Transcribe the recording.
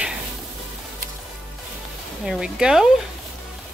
There we go.